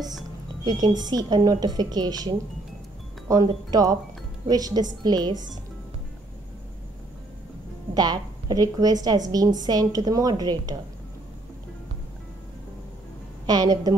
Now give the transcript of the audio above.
You can see a notification on the top which displays that a request has been sent to the moderator. And if the